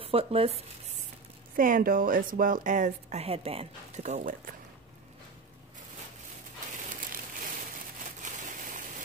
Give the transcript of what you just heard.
Footless sandal as well as a headband to go with.